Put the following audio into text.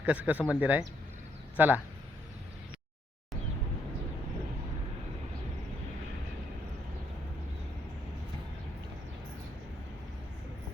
कसं कसं मंदिर आहे. चला.